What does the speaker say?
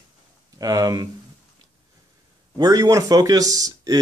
Where you want to focus